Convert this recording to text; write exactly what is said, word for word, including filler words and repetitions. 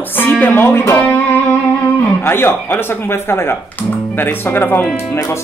Si bemol e Dó. Aí, ó, olha só como vai ficar legal. Pera aí, só gravar um negócio.